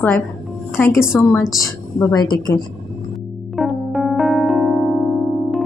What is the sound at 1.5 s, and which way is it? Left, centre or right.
A woman's voice, left.